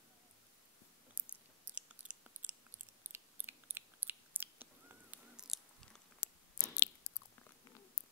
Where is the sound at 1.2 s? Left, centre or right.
Centre.